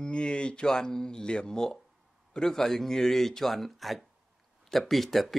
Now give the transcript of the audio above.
ងាយជាន់លាមក ឬក៏ងាយជាន់អាចទៅពីទៅ។